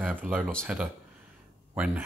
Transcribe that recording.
Have a low loss header when